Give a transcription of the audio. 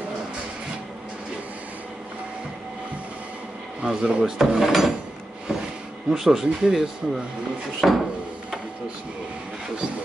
А с другой стороны. Ну что ж, интересно, да. Ну это что, не то слово, не то слово.